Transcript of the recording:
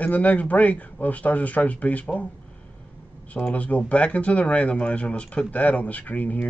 In the next break of Stars and Stripes Baseball. So let's go back into the randomizer. Let's put that on the screen here.